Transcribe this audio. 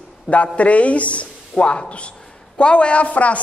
Dá 3 quartos. Qual é a fração?